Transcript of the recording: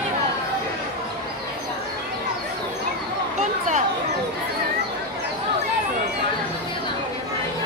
蹲着。